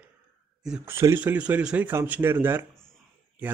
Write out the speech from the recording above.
இது சொல்லி சொல்லி சொல்லி சொல்லி காமிச்சுட்டே இருந்தார்.